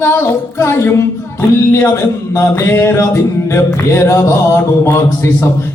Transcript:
ൊക്കെയും തുല്യമെന്ന നേരതിന്റെ പേരതാണു Marxism.